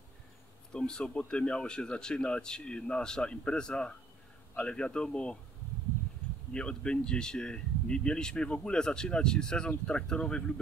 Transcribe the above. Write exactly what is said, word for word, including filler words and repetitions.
W tą sobotę miało się zaczynać nasza impreza, ale wiadomo, nie odbędzie się. Mieliśmy w ogóle zaczynać sezon traktorowy w Lubelskim.